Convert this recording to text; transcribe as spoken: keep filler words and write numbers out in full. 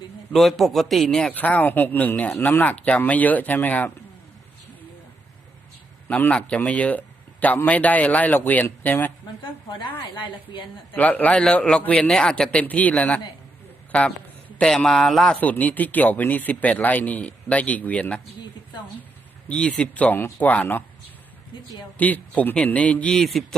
โดยปกติเนี่ยข้าวหกหนึ่งเนี่ย น้ำหนักจะไม่เยอะใช่ไหมครับ อืมไม่เยอะ น้ำหนักจะไม่เยอะ จะไม่ได้ไล่ละเกวียนใช่ไหม มันก็พอได้ไล่ละเกวียนน่ะแต่ ไล่ไล่ละเกวียนเนี่ยอาจจะเต็มที่แล้วนะ ครับ แต่มาล่าสุดนี้ที่เกี่ยวไปนี่สิบแปดไร่นี่ได้กี่เกวียนนะ ยี่สิบสอง ยี่สิบสองกว่าเนาะ นิดเดียว ที่ผมเห็นนี่ยี่สิบ